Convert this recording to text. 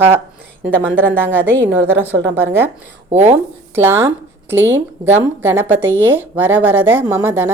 இந்த மந்திரம் தாங்க அது. இன்னொரு தரம் சொல்கிறேன் பாருங்கள். ஓம் க்ளாம் க்ளீம் கம் கணபதையே வரவரத மம தன.